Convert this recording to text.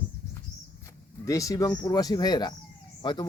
দেশি এবং প্রবাসী ভাইয়েরা হয়তো।